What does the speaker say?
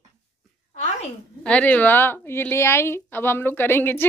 आ गई। अरे वाह, ये ले आई, अब हम लोग करेंगे।